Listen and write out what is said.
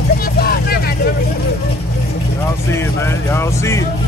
You all see it, man. You all see it.